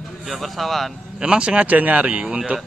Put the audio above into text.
Ya persawahan. Emang sengaja nyari untuk